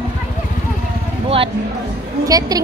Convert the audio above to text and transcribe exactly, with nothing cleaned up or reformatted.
Buat catering.